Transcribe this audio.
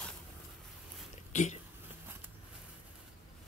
Get it.